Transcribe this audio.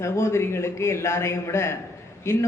சகோதரிகளுக்கு எல்லாரையும் விட இன்னும்.